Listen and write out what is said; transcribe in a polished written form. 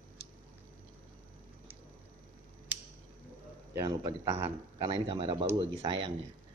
Jangan lupa ditahan karena ini kamera baru lagi sayang ya.